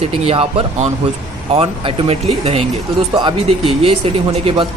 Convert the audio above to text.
Setting यहाँ पर on automatically रहेंगे। तो दोस्तों अभी देखिए ये सेटिंग होने के बाद।